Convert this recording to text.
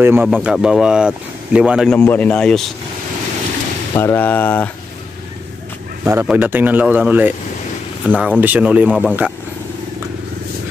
Yung mga bangka, bawat liwanag ng buwan inaayos para pagdating ng lautan uli, nakakondisyon uli yung mga bangka.